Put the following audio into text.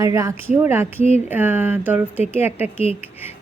আর রাখির তরফ থেকে একটা কেক।